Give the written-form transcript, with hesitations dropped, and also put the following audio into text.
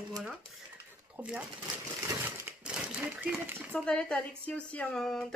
Voilà, trop bien. J'ai pris les petites sandalettes à Alexis aussi en